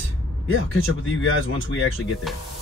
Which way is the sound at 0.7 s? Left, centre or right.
Left.